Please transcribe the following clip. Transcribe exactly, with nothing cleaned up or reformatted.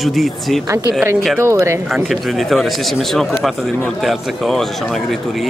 Giudizi. Anche imprenditore. Eh, anche imprenditore, sì, sì, mi sono occupato di molte altre cose, sono agriturismo.